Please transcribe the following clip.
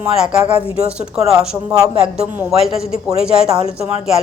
তোমার একা একা ভিডিও শ্যুট করা অসম্ভব, একদম মোবাইলটা যদি পড়ে যায় তাহলে তোমার গেল।